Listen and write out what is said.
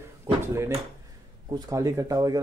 कुछ लेने, कुछ खाली कट्टा वगैरह।